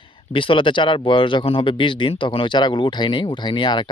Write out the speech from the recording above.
বীজতলাতে চারার বয়স যখন হবে 20 দিন, তখন ওই চারাগুলো উঠাই নিই, উঠাই নিয়ে আরেকটা।